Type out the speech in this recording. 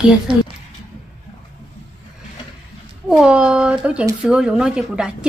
Kia xứ. Wow, tôi chẳng sửa rồi nó chỉ cũng đã.